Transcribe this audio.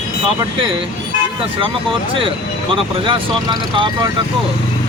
కాబట్టి ఇంత శ్రమ కోర్చి మన ప్రజాస్వామ్యాన్ని కాపాడటకు.